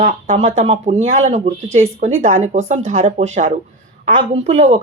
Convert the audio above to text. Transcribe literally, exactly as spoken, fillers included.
తమ తమ పుణ్యాలను గుర్తు చేసుకుని దానికోసం ధారపోశారు. ఆ గుంపులో.